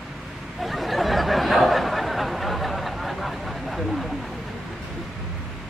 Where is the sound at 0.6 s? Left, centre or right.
Centre.